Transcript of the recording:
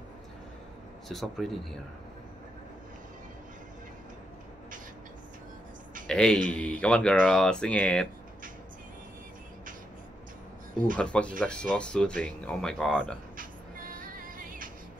She's so pretty in here. Hey, come on girl, sing it. Ooh, her voice is like so soothing. Oh my god.